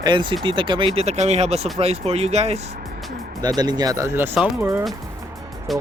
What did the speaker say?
And si Tita Kamay have a surprise for you guys. Dadalhin yata sila somewhere. So,